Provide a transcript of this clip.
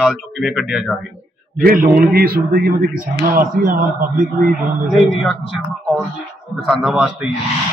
چوں کیویں کڈھیا جاوے۔ ये लोन की सुविधा जी मतलब किसानों वास्ते या पब्लिक भी लोन ले? नहीं, صرف اونلی کساناں واسطے ہی ہے۔